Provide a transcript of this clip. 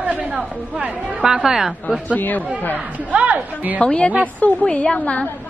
那边的5块。8块啊？不是。青叶5块。红叶它树不一样吗？